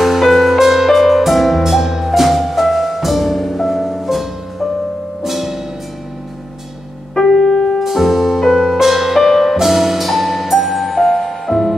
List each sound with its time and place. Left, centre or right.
0.0 s music: centre
7.2 s music: centre
7.8 s music: centre